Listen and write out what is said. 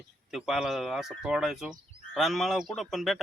तो पाला असं तोडायचो. रानमाळा कुठं पण भेटायचं.